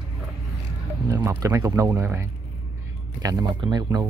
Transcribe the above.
Nó mọc cho mấy cục nu nữa các bạn. Cái cành nó mọc cho mấy cục nu.